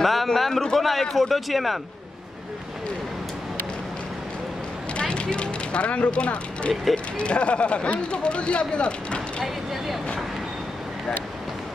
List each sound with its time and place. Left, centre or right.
0.0 s a man's voice: centre
5.0 s speech: left
6.7 s speech: centre
7.2 s speech: left